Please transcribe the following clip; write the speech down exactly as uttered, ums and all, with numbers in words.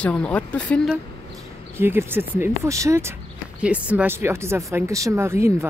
Noch im Ort befinde. Hier gibt es jetzt ein Infoschild. Hier ist zum Beispiel auch dieser fränkische Marienwall.